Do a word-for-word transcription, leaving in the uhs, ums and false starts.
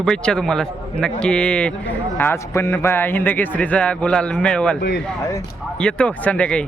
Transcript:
शुभेच्छा तुम्हाला नक्की. आज पण बा- हिंदकेसरीचा गुलाल मिळवाल. येतो संध्याकाळी.